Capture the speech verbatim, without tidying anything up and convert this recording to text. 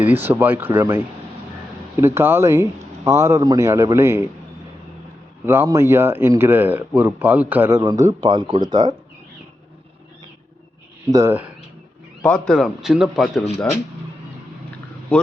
தேதி செவ்வாய்க்கிழமை. இன்று காலை ஆறரை மணி அளவிலே ராமையா என்கிற ஒரு பால்காரர் வந்து பால் கொடுத்தார். இந்த பாத்திரம் சின்ன பாத்திரம்தான். ஒரு.